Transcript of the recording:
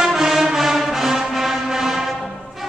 (no speech)